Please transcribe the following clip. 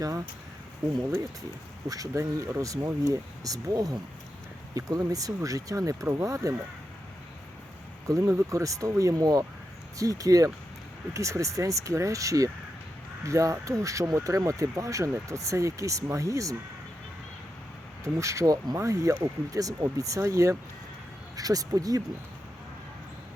У молитві, у щоденній розмові з Богом. І коли ми цього життя не провадимо, коли ми використовуємо тільки якісь християнські речі для того, щоб отримати бажане, то це якийсь магізм. Тому що магія, окультизм обіцяє щось подібне.